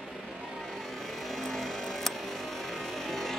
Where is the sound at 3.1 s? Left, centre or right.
Centre.